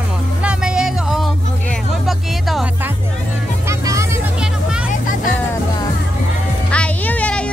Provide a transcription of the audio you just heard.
No me llegó. Muy poquito. De verdad. Ahí hubiera ido.